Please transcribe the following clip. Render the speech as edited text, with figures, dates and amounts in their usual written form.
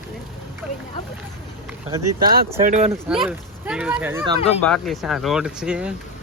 હજી ત્યાં ચડવાનું ચાલુ થયું છે. હજી તો આમ તો બાકી છે, આ રોડ છે.